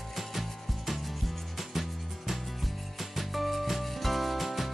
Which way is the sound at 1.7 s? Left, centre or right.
Centre.